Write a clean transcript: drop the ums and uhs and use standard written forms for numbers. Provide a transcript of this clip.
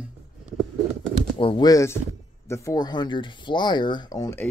Or with the 400 Flyer on